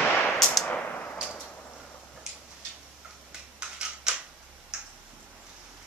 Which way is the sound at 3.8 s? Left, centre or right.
Centre.